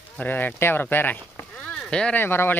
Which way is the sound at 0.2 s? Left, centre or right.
Left.